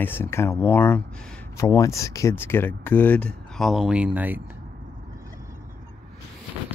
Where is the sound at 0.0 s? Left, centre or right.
Centre.